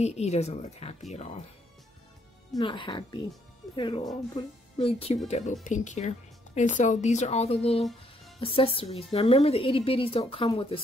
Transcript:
He doesn't look happy at all. Not happy at all, but really cute with that little pink hair. And so these are all the little accessories. Now remember, the IttiBitties don't come with a